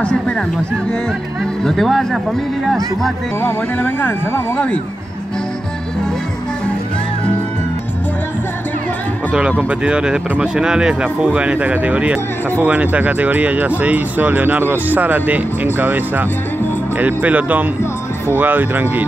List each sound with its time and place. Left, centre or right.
1.6 s speech: centre
3.4 s speech: left
9.3 s speech: centre